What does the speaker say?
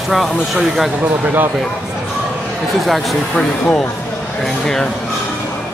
I'm gonna show you guys a little bit of it. This is actually pretty cool in here.